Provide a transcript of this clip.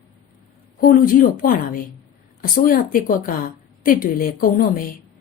ဟိုလူကြီးတော့ပွတာပဲ။အစိုးရတစ်ကွက်ကတစ်တွေလဲကုံတော့မယ်။